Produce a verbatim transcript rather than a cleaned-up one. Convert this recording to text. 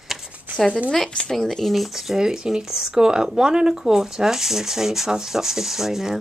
So the next thing that you need to do is you need to score at one and a quarter. I'm going to turn your cardstock this way now.